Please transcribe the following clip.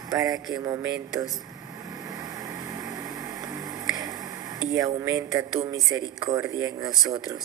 Para que en momentos y aumenta tu misericordia en nosotros.